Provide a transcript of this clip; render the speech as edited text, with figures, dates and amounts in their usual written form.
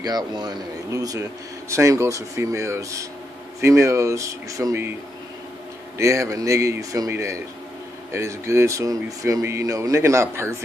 Got one and they lose her. Same goes for females. Females, you feel me? They have a nigga, you feel me, that is good to them, you feel me? You know, nigga not perfect.